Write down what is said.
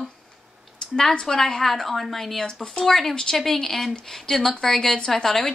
That's what I had on my nails before, and it was chipping and didn't look very good, so I thought I would